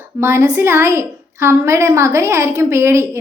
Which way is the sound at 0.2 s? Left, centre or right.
Right.